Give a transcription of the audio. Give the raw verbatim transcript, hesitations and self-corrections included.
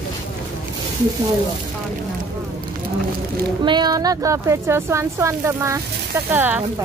没有那个比较酸酸的吗？这个。